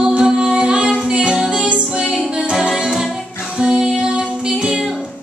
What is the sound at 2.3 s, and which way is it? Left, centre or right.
A capella, centre.